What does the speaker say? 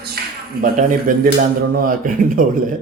ಬಟಾಣಿ ಬೆಂದಿಲ್ಲ ಅಂದ್ರೂ ಹಾಕೊಂಡವಳೆ.